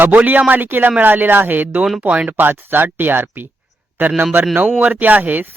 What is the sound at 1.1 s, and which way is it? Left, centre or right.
Speech, right.